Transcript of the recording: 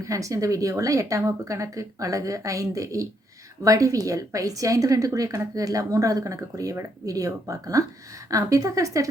Hands. இந்த வீடியோவில் எட்டாம் வகுப்பு கணக்கு அலகு 5 வடிவியல் பயிற்சி 5.2க்குரிய கணக்குகளில் மூன்றாவது கணக்குக்குரிய வீடியோவை பார்க்கலாம். பித்தாகரஸ்.